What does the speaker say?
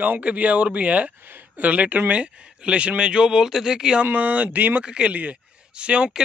गांव के भी है और भी है रिलेशन में जो बोलते थे कि हम दीमक के लिए, सेंक के।